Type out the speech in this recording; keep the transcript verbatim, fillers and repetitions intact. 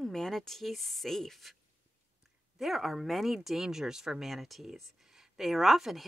Manatees safe. There are many dangers for manatees. They are often